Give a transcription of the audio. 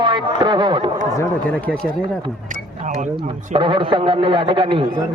रोहोड. जड त्याला कॅशर नाही राहत ना. रोहोड संघाने या ठिकाणी.